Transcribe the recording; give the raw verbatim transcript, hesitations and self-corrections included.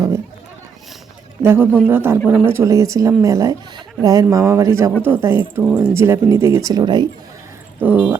হবে। দেখো বন্ধুরা, তারপর আমরা চলে গেছিলাম মেলায়। রায়ের মামা বাড়ি যাবো তো, তাই একটু জিলাপি নিতে গেছিলো রাই। তো।